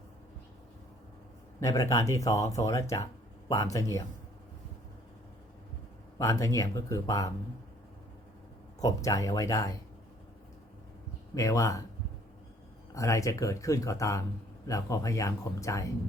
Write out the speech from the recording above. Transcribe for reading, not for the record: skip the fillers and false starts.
ในประการที่สองโสรจะความเสงี่ยม ความเสงี่ยมก็คือความ ข่มใจเอาไว้ได้ แม้ว่า อะไรจะเกิดขึ้นก็ตามเราก็พยายามข่มใจ